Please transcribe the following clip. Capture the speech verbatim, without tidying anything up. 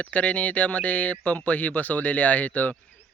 शेतकऱ्यांनी त्यामध्ये पंपही बसवलेले आहेत.